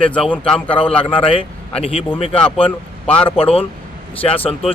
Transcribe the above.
जाऊन काम करावं लागणार आहे आणि ही भूमिका आपण पार पडून संतोष.